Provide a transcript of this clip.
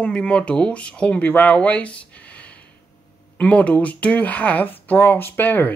Hornby models, Hornby Railways models do have brass bearings.